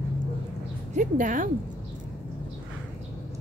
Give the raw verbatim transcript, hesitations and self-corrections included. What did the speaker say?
Sit down.